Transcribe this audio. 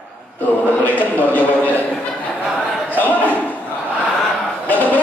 Tuh, udah mulai kendor jawabnya. Sama? Dapat.